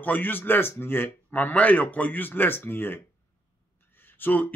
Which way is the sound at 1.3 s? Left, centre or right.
Left.